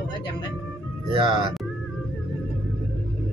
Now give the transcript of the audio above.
Aja deh. Ya.